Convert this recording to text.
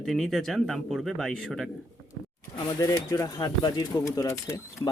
যদি নিতে চান দাম পড়বে 2200 টাকা। আমাদের এক জোড়া হাতবাজির কবুতর আছে।